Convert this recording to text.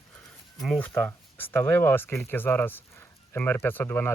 Муфта сталева, оскільки зараз МР512.